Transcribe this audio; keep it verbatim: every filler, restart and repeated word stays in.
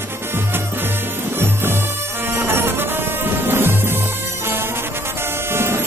(no speech)